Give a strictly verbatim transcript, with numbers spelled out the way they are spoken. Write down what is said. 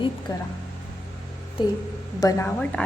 करा. ते बनावट.